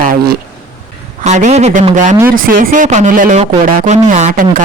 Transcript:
అదే విధముగా మీరు చేసే పనులలో కూడా కొన్ని ఆటంకాలు.